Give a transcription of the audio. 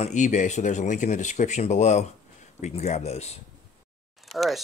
On eBay, so there's a link in the description below where you can grab those. Alright,